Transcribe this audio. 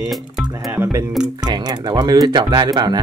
นะฮะมันเป็นแข็งอ่ะแต่ว่าไม่รู้จะเจาะได้หรือเปล่านะ